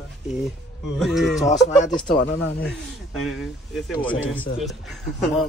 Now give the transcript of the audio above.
ए, चस्मा त्यस्तो भन न अनि। होइन, यसै भनेको। म।